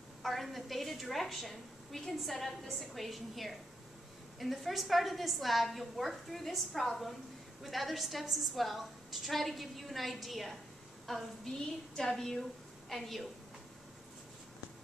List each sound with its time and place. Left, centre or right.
0.2 s a woman's voice: centre